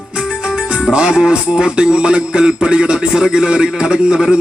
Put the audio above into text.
Bravo sporting Manakkal പടിയുടെ ചിറകിലേറി കടന്നു വരുന്ന.